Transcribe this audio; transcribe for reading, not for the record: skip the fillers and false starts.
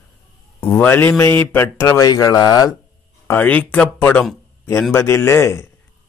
வலிமை பெற்றவைகளால் அழிக்கப்படும் என்பதிலே.